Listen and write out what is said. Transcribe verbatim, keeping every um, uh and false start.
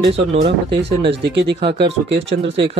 और Nora Fatehi से नजदीकी दिखाकर सुकेश चंद्रशेखर।